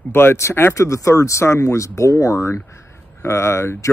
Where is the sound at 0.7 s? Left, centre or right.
Left.